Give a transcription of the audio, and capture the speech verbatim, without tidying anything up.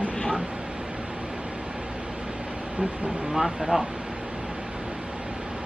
Moth. That's not a moth at all.